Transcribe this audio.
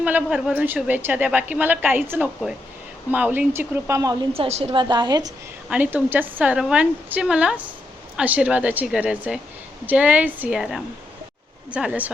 मला भरभरून शुभेच्छा द्या, बाकी मला काहीच नको आहे. माऊलींची कृपा, माऊलींचा आशीर्वाद आहेच आणि तुमच्या सर्वांची मला आशीर्वादाची गरज आहे. जय सियाराम. झालं.